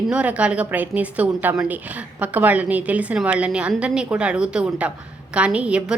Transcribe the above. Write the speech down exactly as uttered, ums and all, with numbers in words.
ఎన్నో రకాలుగా ప్రయత్నిస్తూ ఉంటామండి. పక్క వాళ్ళని, తెలిసిన వాళ్ళని అందరినీ కూడా అడుగుతూ ఉంటాం. కానీ ఎవ్వరు.